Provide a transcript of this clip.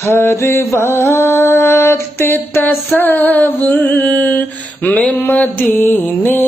हर वक्त तसव्वुर में मदीने।